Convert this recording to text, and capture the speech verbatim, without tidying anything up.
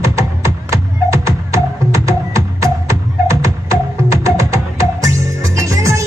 Kishan.